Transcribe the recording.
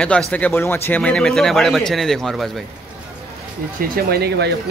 मैं तो आज तक क्या बोलूँगा, 6 महीने में इतने बड़े बच्चे नहीं देखा अरबाज भाई। ये 6-6 महीने के भाई अपने।